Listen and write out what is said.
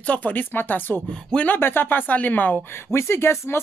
Talk for this matter, so we no better pass animal. We still get small.